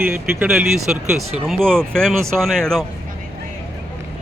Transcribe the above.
பிக்கடலி circus ரொம்ப ஃபேமஸான இடம்.